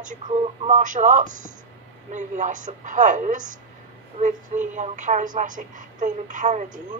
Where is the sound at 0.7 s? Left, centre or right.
Right.